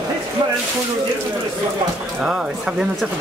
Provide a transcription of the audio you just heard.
تحمر على ال couleur ديالك. يسحب لي أنا.